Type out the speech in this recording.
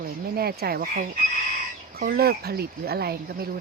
เลยไม่แน่ใจว่าเขาเลิกผลิตหรืออะไรก็ไม่รู้